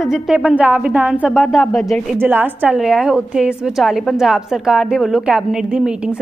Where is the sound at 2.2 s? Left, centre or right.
Right.